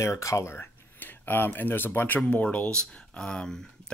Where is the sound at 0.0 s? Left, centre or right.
Left.